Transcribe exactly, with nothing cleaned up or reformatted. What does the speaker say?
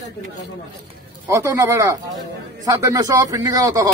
অত না বেড়া সাত মেশ পিন্নি অত।